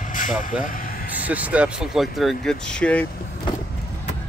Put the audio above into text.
About that. Assist steps look like they're in good shape.